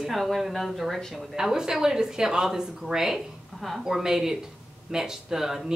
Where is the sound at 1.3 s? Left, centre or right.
Centre.